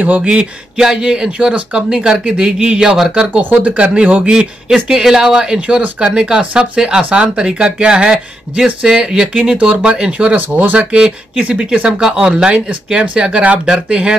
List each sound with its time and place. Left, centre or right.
0.0 s speech: right
0.7 s speech: centre
3.6 s speech: right
4.2 s speech: right
9.7 s speech: right
10.3 s speech: right
10.9 s speech: right
12.0 s speech: centre